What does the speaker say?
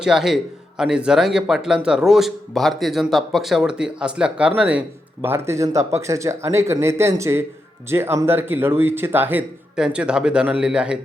आहे आणि जरांगे पाटलांचा रोष भारतीय जनता पक्षावरती असल्या कारणाने भारतीय जनता पक्षाचे अनेक नेत्यांचे जे आमदारकी लढवू इच्छित आहेत त्यांचे धाबे दणाणलेले आहेत.